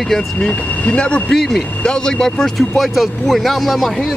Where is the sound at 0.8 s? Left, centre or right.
Left.